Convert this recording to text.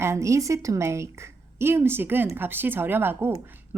And easy to make. 이 음식은 값이 저렴하고